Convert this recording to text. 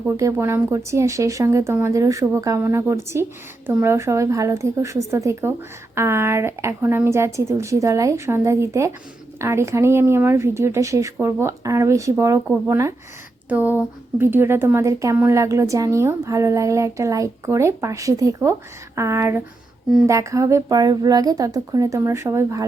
ঠাকুরকে প্রণাম করছি, আর সেই সঙ্গে তোমাদেরও শুভ কামনা করছি। তোমরাও সবাই ভালো থেকো, সুস্থ থেকো। আর এখন আমি যাচ্ছি তুলসীতলায় সন্ধ্যা দিতে। আর এখানেই আমি আমার ভিডিওটা শেষ করব, আর বেশি বড় করব না। তো ভিডিওটা তোমাদের কেমন লাগলো জানিও, ভালো লাগলে একটা লাইক করে পাশে থেকো। আর দেখা হবে পরের ব্লগে, ততক্ষণে তোমরা সবাই ভালো।